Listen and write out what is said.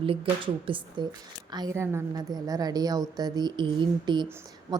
పబ్లిక్గా చూపిస్తే ఐరన్ అన్నది ఎలా రెడీ అవుతుంది ఏంటి.